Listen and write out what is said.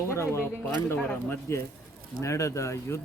ಕೌರವ ಪಾಂಡವರ ಮಧ್ಯೆ ನಡೆದ ಯುದ್ಧ.